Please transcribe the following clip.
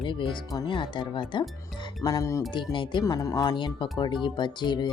వేసుకొని ఆ తర్వాత మనం దీన్నైతే మనం ఆనియన్ పకోడీ, బజ్జీలు.